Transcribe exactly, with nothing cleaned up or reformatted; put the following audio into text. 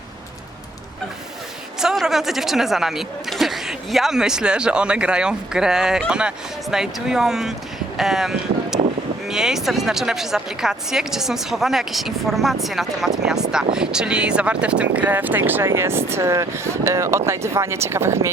Co robią te dziewczyny za nami? Ja myślę, że one grają w grę, one znajdują em, miejsca wyznaczone przez aplikację, gdzie są schowane jakieś informacje na temat miasta. Czyli zawarte w tym grę, w tej grze jest e, e, odnajdywanie ciekawych miejsc.